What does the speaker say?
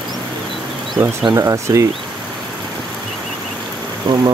Suasana asri. Rumah.